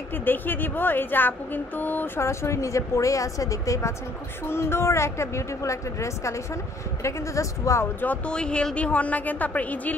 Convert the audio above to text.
একটি দেখিয়ে দিব। এই যে আপু কিন্তু সরাসরি নিজে পরেই আছে, দেখতেই পাচ্ছেন খুব সুন্দর একটা বিউটিফুল একটা ড্রেস কালেকশন। এটা কিন্তু জাস্ট ওয়াও, যতই হেলদি হন না কিন্তু আপনার ইজিলি।